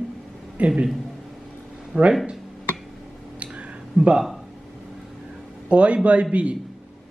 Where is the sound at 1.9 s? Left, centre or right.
Right.